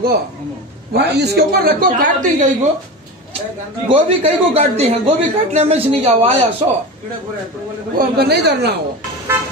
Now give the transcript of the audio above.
वहाँ इसके ऊपर रखो, काटते हैं कहीं को गोभी, कहीं को काटते हैं। गोभी काटने में से नहीं क्या आया सो वो हमको नहीं करना वो।